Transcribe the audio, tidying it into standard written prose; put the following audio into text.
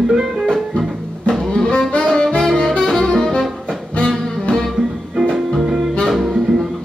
(no speech)